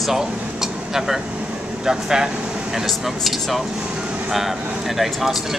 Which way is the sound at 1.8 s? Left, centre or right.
Centre.